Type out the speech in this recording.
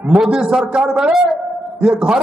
ମୋଦି ସରକାର ବେଳେ ଇଏ ଘରେ।